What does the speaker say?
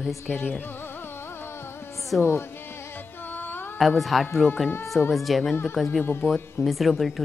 His career. So I was heartbroken, so was Jaywant, because we were both miserable to